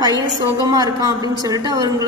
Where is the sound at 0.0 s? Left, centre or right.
Centre.